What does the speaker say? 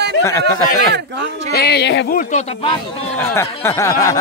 ¡Ey, ese bulto tapado!